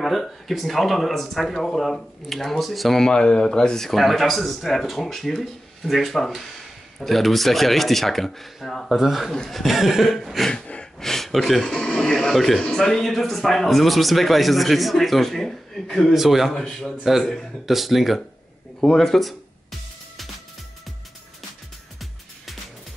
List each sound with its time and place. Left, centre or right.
0.0 s speech: centre
3.1 s speech: centre
10.5 s gasp: centre
11.0 s speech: centre
16.1 s speech: centre
16.5 s a man's voice: centre
17.0 s speech: centre
18.8 s speech: centre